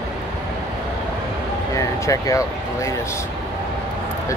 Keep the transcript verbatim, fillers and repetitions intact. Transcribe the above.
And check out the latest.